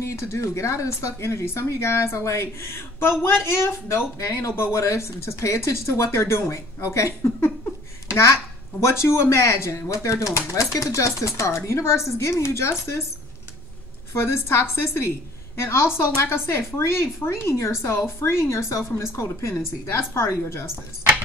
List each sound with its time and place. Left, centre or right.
0.0 s a child's voice: left
14.1 s speech: left